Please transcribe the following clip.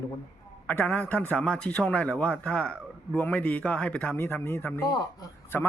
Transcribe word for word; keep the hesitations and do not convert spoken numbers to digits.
อาจารย์นะท่านสามารถชี้ช่องได้เหรอว่าถ้าดวงไม่ดีก็ให้ไปทำนี้ทำนี้ทำนี้ ก็ สามารถ